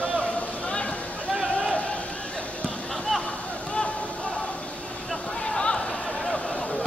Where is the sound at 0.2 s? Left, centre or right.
Left.